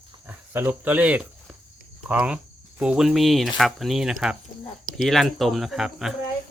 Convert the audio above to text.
สรุปตัวเลข ของปู่บุญมีนะครับอันนี้นะครับ ผีลั่นตมนะครับอ่ะ